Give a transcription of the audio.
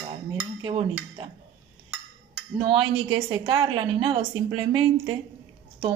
Miren qué bonita. No hay ni que secarla ni nada, simplemente.